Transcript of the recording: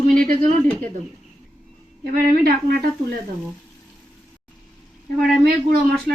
মিনিটের জন্য ঢেকে দেবো। এবার আমি ঢাকনাটা তুলে দেবো। এবার আমি গুঁড়ো মশলা।